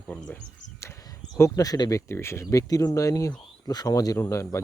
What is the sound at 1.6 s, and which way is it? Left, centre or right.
Speech, left.